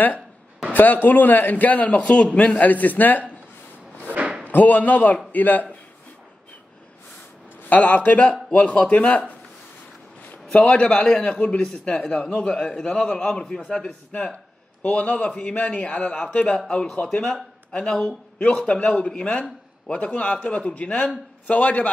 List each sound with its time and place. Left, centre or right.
0.7 s a man's voice: left
4.5 s a man's voice: left
7.6 s a man's voice: left
10.5 s a man's voice: left
12.5 s a man's voice: centre; by 21.8 s left